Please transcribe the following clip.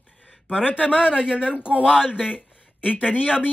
Pero este manager era un cobarde y tenía miedo.